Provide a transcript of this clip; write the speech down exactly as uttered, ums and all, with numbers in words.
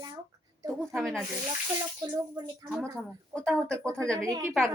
হোক তবু থামে না যে। লক্ষ লক্ষ লোক বলে থামো থামো থামো, কোথা হতে কোথা যাবে, এ কি পাগলা।